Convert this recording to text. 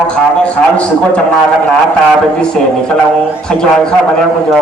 ขาแม่ขารู้สึกว่าจะมากันหนาตาเป็นพิเศษนี่กำลังทยอยเข้ามาแล้วคุณโยม